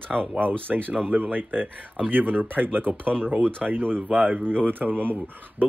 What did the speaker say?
Town, wow, sanction. I'm living like that. I'm giving her pipe like a plumber whole time. You know the vibe. The whole time my mother. But